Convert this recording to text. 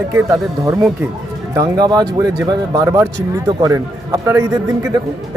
তাদের ধর্মকে দাঙ্গাবাজ বলে যেভাবে বারবার চিহ্নিত করেন, আপনারা ঈদের দিনকে দেখুন।